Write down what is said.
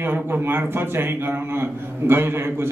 मार्फत चाहिँ गराउन गइरहेको।